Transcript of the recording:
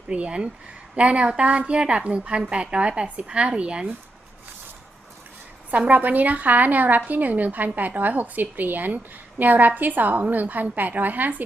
เหรียญ และแนวต้านที่ระดับ 1,885 เหรียญ สำหรับวันนี้นะคะ แนวรับที่ 1 1,860 เหรียญ แนวรับที่ 2 1,850